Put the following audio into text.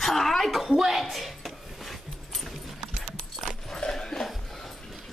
I quit.